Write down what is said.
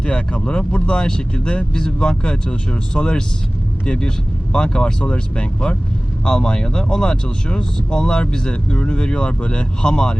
Ayakkabılara. Burada aynı şekilde biz bir bankaya çalışıyoruz. Solaris diye bir banka var. Solaris Bank var Almanya'da. Onlar çalışıyoruz. Onlar bize ürünü veriyorlar böyle ham halinde.